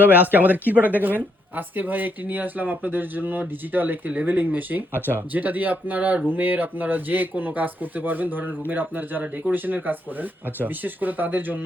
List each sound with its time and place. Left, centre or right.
0.0 s speech: right